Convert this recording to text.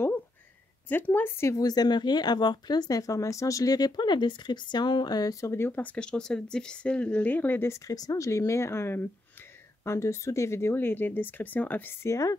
Dites-moi si vous aimeriez avoir plus d'informations. Je ne lirai pas la description sur vidéo parce que je trouve ça difficile de lire les descriptions. Je les mets en dessous des vidéos, les descriptions officielles.